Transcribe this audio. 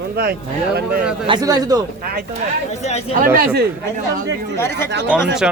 আইসে তো, আইসে তো। 55।